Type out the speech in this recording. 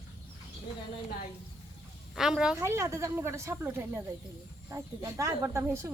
আমরা খাইলে হাতে আপনি কটা সাপলো ঠাই না যাইতে তাই তো দা করতাম। হেসে।